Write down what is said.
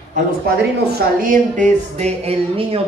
A los padrinos salientes de El Niño.